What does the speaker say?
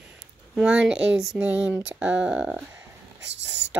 One is named Star.